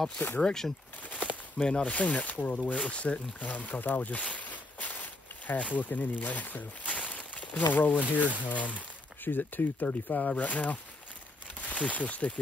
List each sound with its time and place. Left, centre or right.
0.4 s speech: centre
1.0 s a sound: left
1.7 s speech: left
2.7 s speech: left